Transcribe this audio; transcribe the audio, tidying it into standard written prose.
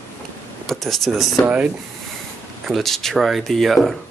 Put this to the side and let's try the